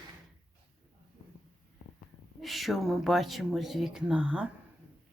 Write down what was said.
Що ми бачимо з вікна?